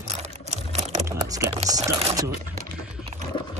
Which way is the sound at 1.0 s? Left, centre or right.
Centre.